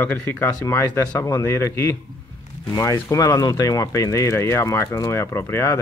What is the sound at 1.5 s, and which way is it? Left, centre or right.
Speech, left.